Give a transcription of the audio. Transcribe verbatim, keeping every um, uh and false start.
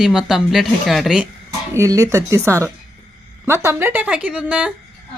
ಮತ್ತು ಆಮ್ಲೆಟ್ ಹಾಕ್ಯಾಳ್ರಿ. ಇಲ್ಲಿ ತತ್ತಿ ಸಾರು. ಮತ್ತು ಆಮ್ಲೆಟ್ ಯಾಕೆ ಹಾಕಿದನ್ನ?